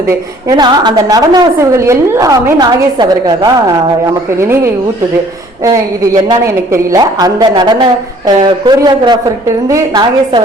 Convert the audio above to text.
ஏன்னா அந்த நடன அசைவுகள் எல்லாமே நாகேஷ் அவர்களை தான் நமக்கு நினைவை ஊட்டுது. இது என்னன்னு எனக்கு தெரியல. அந்த நடன கோரியோகிராஃபர்கிட்ட இருந்து நாகேஷ்.